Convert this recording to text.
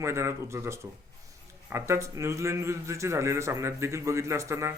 मैदानात उतरत असतो. आताच न्यूझीलंडविरुद्धचे झालेल्या सामन्यात देखील बघितलं असताना.